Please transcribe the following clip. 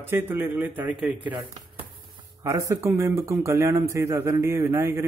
பச்சை துளிர்களை தழைக்க வைக்கிறாள். அரசுக்கும் வேம்புக்கும் கல்யாணம் செய்து அதனிடையே விநாயகரை.